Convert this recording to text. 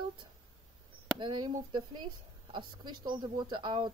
Then I removed the fleece. I squished all the water out.